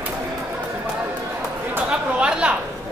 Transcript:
Y toca probarla.